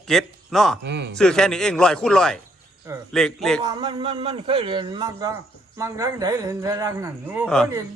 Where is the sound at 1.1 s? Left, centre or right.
Centre.